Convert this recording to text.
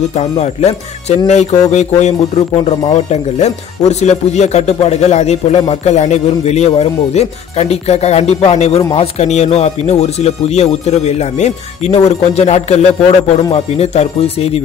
தமிழ்நாட்டில் சென்னை, கோவை, கோயம்புத்தூர் போன்ற மாவட்டங்களில் ஒரு சில புதிய கட்டுப்பாடுகள், அதே போல மக்கள் அனைவரும் வெளியே வரும்போது கண்டிப்பாக அனைவரும் மாஸ்க் அணியணும் அப்படின்னு ஒரு சில புதிய உத்தரவு எல்லாமே இன்னும் ஒரு கொஞ்ச நாட்களில் போடப்படும் அப்படின்னு தற்போது செய்தி.